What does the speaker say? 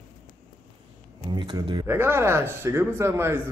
Um microderm. É, galera, chegamos a mais